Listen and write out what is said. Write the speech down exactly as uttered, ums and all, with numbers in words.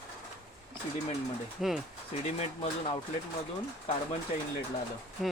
सेडिमेंटमध्ये, सेडिमेंटमधून आउटलेटमधून कार्बनच्या इनलेटला आलं.